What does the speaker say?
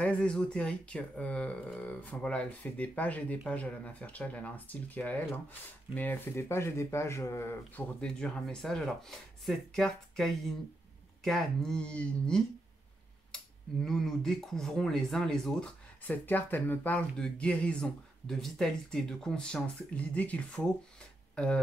Ésotérique. Enfin voilà, elle fait des pages et des pages, Alana Fairchild, elle a un style qui est à elle, hein, mais elle fait des pages et des pages pour déduire un message. Alors, cette carte Kanini, nous nous découvrons les uns les autres. Cette carte, elle me parle de guérison, de vitalité, de conscience, l'idée qu'il faut